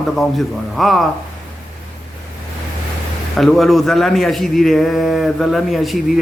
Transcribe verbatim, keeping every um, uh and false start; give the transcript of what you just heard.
တစ်သောင်းဖြစ်သွားတာဟာအဲ့လိုအဲ့လိုဇာတ်လမ်းနေရရှိသေးတယ်ဇာတ်လမ်းနေရရှိသေးတယ်။